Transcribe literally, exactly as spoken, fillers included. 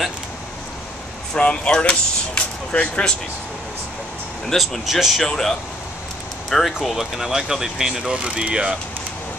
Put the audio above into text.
From artist Craig Christie. And this one just showed up. Very cool looking. I like how they painted over the uh,